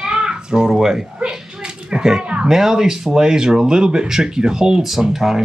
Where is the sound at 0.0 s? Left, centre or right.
Right.